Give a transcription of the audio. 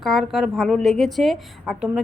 কার কার ভালো লেগেছে আর তোমরা।